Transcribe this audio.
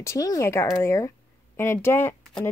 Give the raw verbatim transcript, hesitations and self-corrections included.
Dratini I got earlier, and a, da- and a